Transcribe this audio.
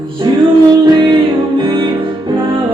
You leave me.